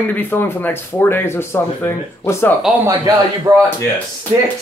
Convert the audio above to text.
To be filming for the next 4 days or something. What's up? Oh my god, you brought sticks.